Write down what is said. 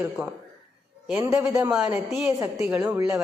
இருக்கும். எந்த விதமான தீய சக்திகளும் உள்ள.